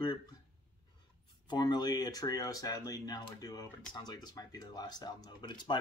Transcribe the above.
Group, formerly a trio, sadly now a duo, but it sounds like this might be their last album though. But it's by